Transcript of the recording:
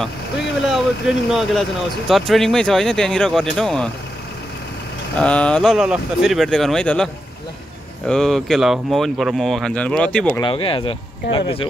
कोही कोही बेला अब ट्रेनिङ नगएको बेला चाहिँ आउँछु। तर ट्रेनिङमै छ होइन त्यहाँनिर गर्ने ठाउँ। ल ल ल, फेरि भेट्दै गरौँ है त। ल ओके, ल म पनि पर मोमो खान जानु पर्यो, अति भोक लाग्यो क्या आज। लाग्दैछ।